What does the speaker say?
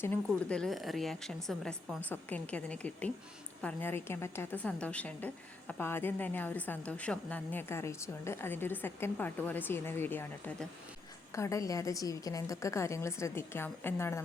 കൂടുതൽ റിയാക്ഷൻസും റെസ്പോൺസും ഒക്കെ എനിക്കതിന് കിട്ടി. പറഞ്ഞറിയിക്കാൻ പറ്റാത്ത സന്തോഷമുണ്ട്. അപ്പോൾ ആദ്യം തന്നെ ആ ഒരു സന്തോഷവും നന്ദിയൊക്കെ അറിയിച്ചുകൊണ്ട് അതിന്റെ ഒരു സെക്കൻഡ് പാർട്ട് പോലെ ചെയ്യുന്ന വീഡിയോ ആണ് കേട്ടോ ഇത്. കടമില്ലാതെ ജീവിക്കണം, എന്തൊക്കെ കാര്യങ്ങൾ ശ്രദ്ധിക്കാം എന്നാണ്.